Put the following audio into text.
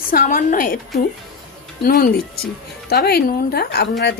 সামান্য একটু নুন দিচ্ছি, তবে এই নুনটা আপনারা।